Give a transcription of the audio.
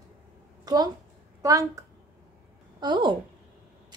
Clunk, clunk. Oh.